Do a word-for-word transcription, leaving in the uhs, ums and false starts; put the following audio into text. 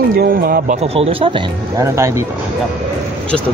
Yung mga bottle holders natin. Meron tayo dito. Yep. Just a